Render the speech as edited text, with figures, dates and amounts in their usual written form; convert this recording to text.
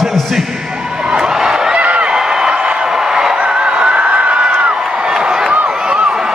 Tennessee.